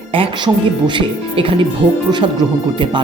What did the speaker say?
একসঙ্গে বসে এখানে ভোগ প্রসাদ গ্রহণ করতে পারবেন।